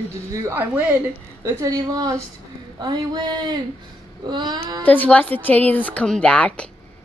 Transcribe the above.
I win! The teddy lost! I win! Ah. Just watch the teddy just come back.